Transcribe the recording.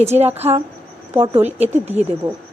ভেজে রাখা পটল এতে দিয়ে দেব।